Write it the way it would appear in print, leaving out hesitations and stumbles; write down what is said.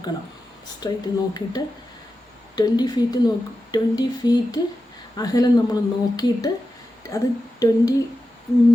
നോക്കണം. സ്ട്രൈറ്റ് നോക്കിയിട്ട് 20 feet 20 feet അകലം നമ്മൾ നോക്കിയിട്ട് അത് 20.